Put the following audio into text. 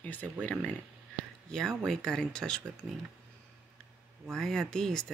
I said, wait a minute. Yahweh got in touch with me. Why are these?